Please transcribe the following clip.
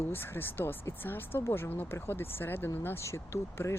Христос. І Царство Боже, воно приходить всередину нас ще тут, при